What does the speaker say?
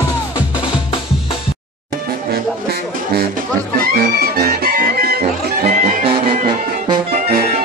(no speech)